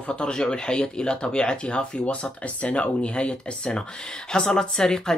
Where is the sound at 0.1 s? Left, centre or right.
Left.